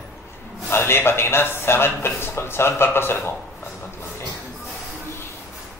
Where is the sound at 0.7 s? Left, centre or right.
Left.